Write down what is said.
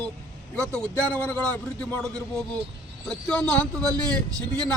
ಇವತ್ತು ಉದ್ಯಾನವನಗಳ ಅಭಿವೃದ್ಧಿ ಮಾಡೋದಿರ್ಬೋದು, ಪ್ರತಿಯೊಂದು ಹಂತದಲ್ಲಿ ಸಿಂದಗಿ.